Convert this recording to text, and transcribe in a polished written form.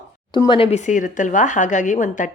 ತುಂಬಾ ಬಿಸಿ ಇರುತ್ತಲ್ವ, ಹಾಗಾಗಿ ಒಂದು ತಟ್ಟೆ.